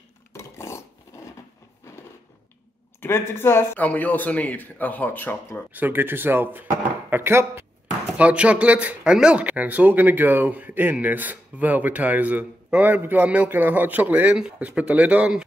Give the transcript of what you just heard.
Great success. And we also need a hot chocolate. So get yourself a cup, hot chocolate, and milk. And it's all gonna go in this Velvetiser. Alright, we've got our milk and our hot chocolate in. Let's put the lid on.